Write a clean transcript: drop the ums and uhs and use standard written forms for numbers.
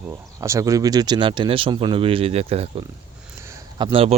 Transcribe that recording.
আশা করি ভিডিওটি না টেনে সম্পূর্ণ ভিডিওটি দেখতে থাকুন। আপনারা।